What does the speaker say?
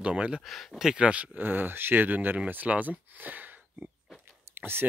Budamayla tekrar şeye döndürülmesi lazım.